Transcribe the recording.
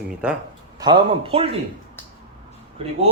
다음은 폴딩. 그리고